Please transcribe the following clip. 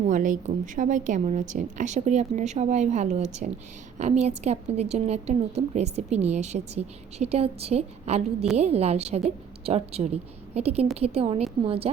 আলাইকুম। সবাই কেমন আছেন? আশা করি আপনারা সবাই ভালো আছেন। আমি আজকে আপনাদের জন্য একটা নতুন রেসিপি নিয়ে এসেছি, সেটা হচ্ছে আলু দিয়ে লাল শাকের চচ্চড়ি। এটা কিন্তু খেতে অনেক মজা।